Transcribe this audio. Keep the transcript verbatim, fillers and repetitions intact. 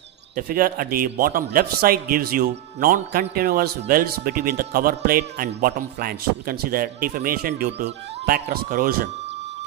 The figure at the bottom left side gives you non-continuous welds between the cover plate and bottom flange. You can see the deformation due to backrest corrosion.